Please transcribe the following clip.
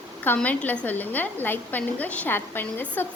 கமெண்ட்டில் சொல்லுங்கள். லைக் பண்ணுங்கள், ஷேர் பண்ணுங்கள்,.